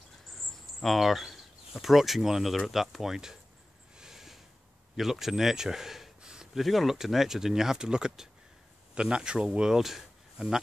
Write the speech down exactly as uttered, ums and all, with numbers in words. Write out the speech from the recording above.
are approaching one another at that point. You look to nature. But if you're going to look to nature, then you have to look at the natural world and